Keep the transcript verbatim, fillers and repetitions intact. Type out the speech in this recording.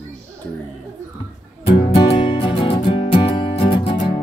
Three.